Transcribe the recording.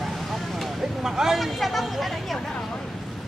Hết mặt ơi. Sao tóc người ta đã nhiều đó rồi.